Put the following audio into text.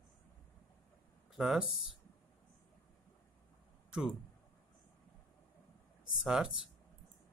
Class 2, search.